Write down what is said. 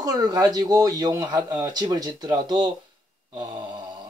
을 가지고 집을 짓더라도.